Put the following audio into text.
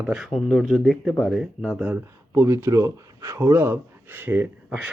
তার সৌন্দর্য দেখতে পারে, না তার পবিত্র সৌরভ সে।